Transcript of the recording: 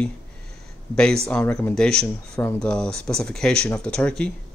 Based on recommendation from the specification of the turkey.